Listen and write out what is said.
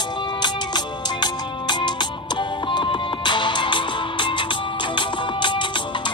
(no speech)